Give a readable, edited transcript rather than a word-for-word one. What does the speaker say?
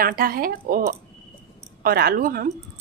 डांठा है वो और आलू हम।